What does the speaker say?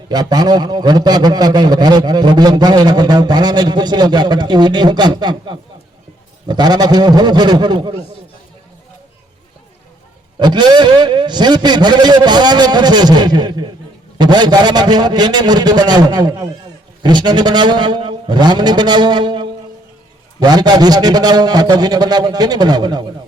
કે આ પાણો ઘડતા ઘડતા કઈ વધારે પ્રોબ્લેમ થાય, એના કરતા હું પાણાને જ પૂછી લઉં કે આ કટકી ઉડી હું કામ, તારામાંથી હું શું ઘડું? એટલે શિલ્પી ઘડવૈયો પાણાને પૂછે છે કે ભાઈ, તારામાંથી હું કેની મૂર્તિ બનાવું? કૃષ્ણની બનાવું, રામની બનાવું, દ્વારકાધીશની બનાવું, માતાજીની બનાવું, કેની બનાવું?